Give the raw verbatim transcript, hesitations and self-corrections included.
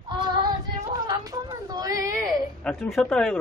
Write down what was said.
아, 제발 한 번만 더 해. 아, 좀 쉬었다 해.